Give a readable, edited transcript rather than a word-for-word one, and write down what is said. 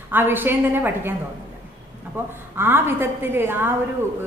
ആ വിഷയം തന്നെ പഠിക്കാൻ തോന്നില്ല. അപ്പോൾ ആ വിധത്തിൽ ആ ഒരു